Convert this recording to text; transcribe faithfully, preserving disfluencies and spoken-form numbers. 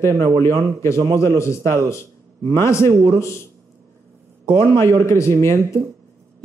De Nuevo León, que somos de los estados más seguros, con mayor crecimiento.